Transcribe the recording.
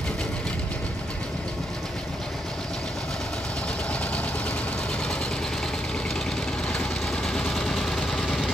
(no speech)